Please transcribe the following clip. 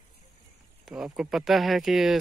तो आपको पता है कि